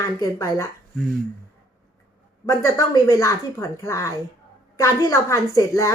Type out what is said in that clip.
านเกินไปละ อืม มันจะต้องมีเวลาที่ผ่อนคลาย การที่เราพันเสร็จแล้ว